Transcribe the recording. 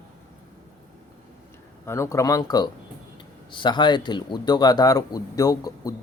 अनुक्रमांक 6 येथील उद्योग आधार उद्योग.